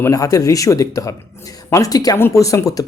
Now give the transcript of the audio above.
মানে হাতের রেশিও দেখতে হবে, মানুষটি কেমন পরিশ্রম করতে।